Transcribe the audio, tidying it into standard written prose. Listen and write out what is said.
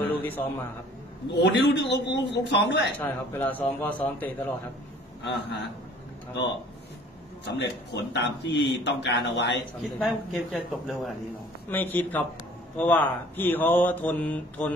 ลูกที่ซ้อมมาครับ โอ้นี่ลูกซ้อมด้วย ใช่ครับเวลาซ้อมก็ซ้อมเตะตลอดครับ อ่าฮะ ก็ สำเร็จผลตามที่ต้องการเอาไว้ คิดไหมว่าเกมจะจบเร็วขนาดนี้เนาะ ไม่คิดครับ เพราะว่าพี่เขาทน